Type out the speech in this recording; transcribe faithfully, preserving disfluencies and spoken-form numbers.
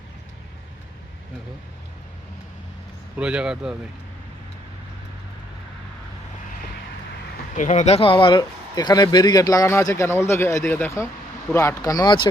দেখো পুরো জায়গাটা দেখ। এখানে দেখো আবার এখানে ব্যারিকেড লাগানো আছে, কেন বলতো? এদিকে দেখো পুরো আটকানো আছে।